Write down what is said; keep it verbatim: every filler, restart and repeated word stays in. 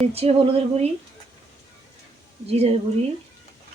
দিচ্ছি হলুদের গুঁড়ি, জিরের গুঁড়ি।